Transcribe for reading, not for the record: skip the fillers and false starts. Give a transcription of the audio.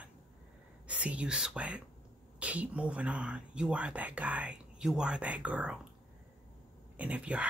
See you sweat. Keep moving on. You are that guy. You are that girl. And if your